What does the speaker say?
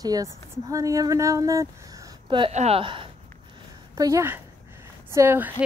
She has some honey every now and then, but yeah, so.